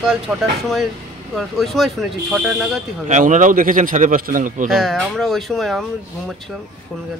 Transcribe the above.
সকাল 6টার সময়, ওই সময় শুনেছি 6টা নাগাদই হবে। হ্যাঁ, ওনারাও দেখেছেন 5:30 নাগাদ প্রথম। হ্যাঁ, আমরা ওই সময় আমি ঘুমাচ্ছিলাম, ফোন গেল।